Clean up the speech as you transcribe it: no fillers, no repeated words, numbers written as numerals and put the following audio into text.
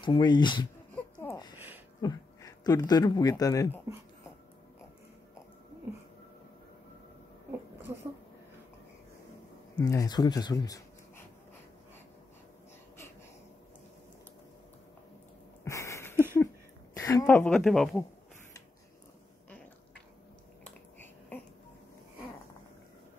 부모의 도리도리 보겠다는. 벗어? 야, 속임수, 속임수. 바보 같아, 바보.